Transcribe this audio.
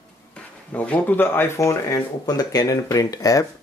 Now go to the iPhone and open the Canon Print app.